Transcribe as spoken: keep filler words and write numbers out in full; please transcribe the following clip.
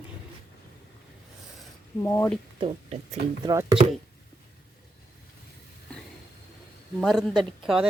மாடித்தோட்டத்தில் திராட்சை, மருந்தடிக்காத.